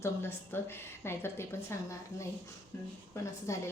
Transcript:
जमलंच तर, नाहीतर ते पण सांगणार नाही. पण असं झालेलं.